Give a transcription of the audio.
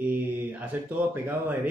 Hacer todo apegado a derecho.